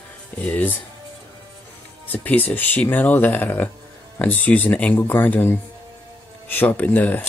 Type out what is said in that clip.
is it's a piece of sheet metal that I just used an angle grinder and sharpen the